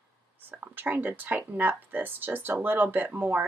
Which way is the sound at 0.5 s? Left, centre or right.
Right.